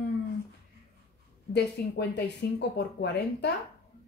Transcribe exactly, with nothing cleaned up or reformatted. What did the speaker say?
De cincuenta y cinco por cuarenta.